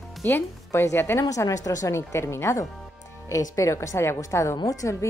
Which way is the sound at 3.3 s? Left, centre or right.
Left.